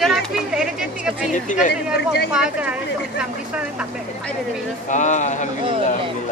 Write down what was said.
I feel energetic a bit. Energetic kan? Because when I walk past, I rasa macam this one tak bad. Ah, alhamdulillah, alhamdulillah.